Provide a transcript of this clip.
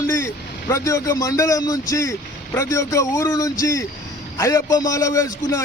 నుండి, ప్రతి ఒక్క మండలం నుంచి, ప్రతి ఒక్క ఊరు నుంచి అయ్యప్ప మాల వేసుకున్న.